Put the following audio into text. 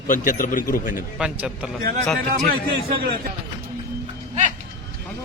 75 पर्यंत करू फायनल. 75ला चालतं, ठीक आहे.